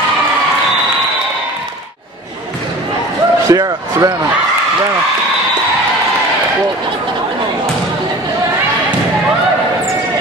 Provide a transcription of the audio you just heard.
Sierra, Savannah, Savannah. Whoa.